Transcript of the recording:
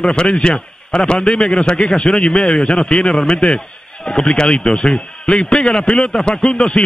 Referencia a la pandemia que nos aqueja hace un año y medio, ya nos tiene realmente complicaditos, ¿eh? Le pega la pelota Facundo Silva.